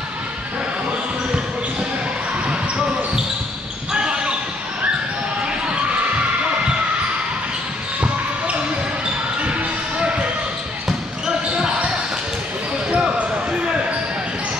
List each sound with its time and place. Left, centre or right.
3.9 s basketball bounce: right
9.4 s basketball bounce: right
11.5 s basketball bounce: right
12.9 s basketball bounce: right